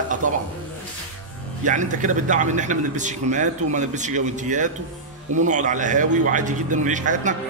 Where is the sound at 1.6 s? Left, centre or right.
Right.